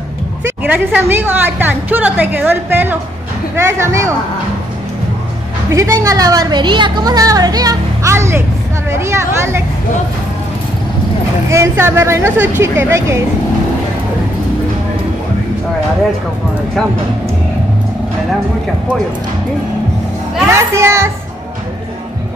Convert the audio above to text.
Sí. Gracias, amigo. Ay, tan chulo te quedó el pelo. Gracias, amigo. Visiten a la barbería. ¿Cómo se llama la barbería? Alex. Barbería Alex. En San Bernardino Suchitepéquez. Agradezco por el campo. Me da mucho apoyo. ¿Sí? Gracias.